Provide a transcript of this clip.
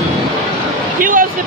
He loves the